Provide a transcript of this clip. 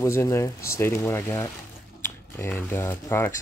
Was in there stating what I got and products.